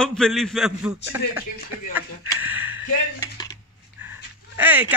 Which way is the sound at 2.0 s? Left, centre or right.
Centre.